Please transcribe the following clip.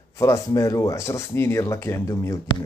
في راس مالو 10 سنين يلا كي عنده 102.